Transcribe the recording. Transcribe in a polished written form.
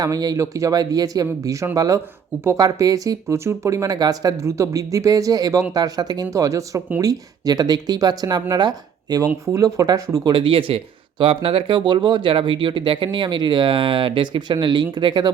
আমি এই লক্ষ্মী জবায় দিয়েছি, আমি ভীষণ ভালো উপকার পেয়েছি। প্রচুর পরিমাণে গাছটা দ্রুত বৃদ্ধি পেয়েছে এবং তার সাথে কিন্তু অজস্র কুঁড়ি, যেটা দেখতেই পাচ্ছেন আপনারা, এবং ফুলও ফোটা শুরু করে দিয়েছে। তো আপনাদেরকেও বলবো, যারা ভিডিওটি দেখেননি, আমি ডেসক্রিপশানে লিঙ্ক রেখে দেবো।